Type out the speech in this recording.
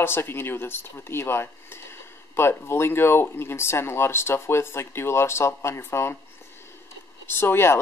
Of stuff you can do with this, with Evi. But Vlingo, and you can send a lot of stuff with, like do a lot of stuff on your phone. So yeah,